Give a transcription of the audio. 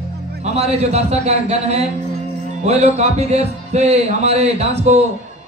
हमारे जो दर्शक गण हैं वो लोग काफी देर से हमारे डांस को।